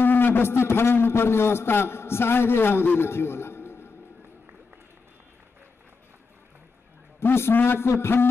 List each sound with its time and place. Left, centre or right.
0.0 s a man's voice: left
7.2 s a man's voice: left